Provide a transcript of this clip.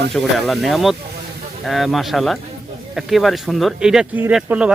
পঞ্চগড়ে আল্লাহ নেয়ামত, মাশাআল্লাহ একেবারে সুন্দর। এইটা কি রেট পড়লো?